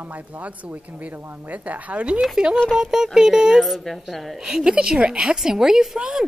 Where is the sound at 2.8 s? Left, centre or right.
Centre.